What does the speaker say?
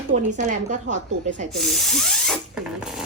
ตัวนี้สแลมก็ถอดตูดไปใส่ตัวนี้